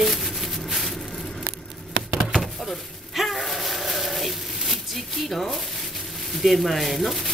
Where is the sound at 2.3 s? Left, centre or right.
Centre.